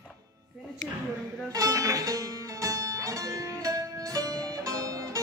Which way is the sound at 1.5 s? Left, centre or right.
Right.